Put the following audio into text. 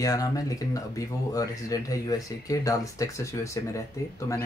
में, लेकिन अभी वो रेजिडेंट है यूएसए के, डालस टेक्सास यूएसए में रहते। तो मैंने।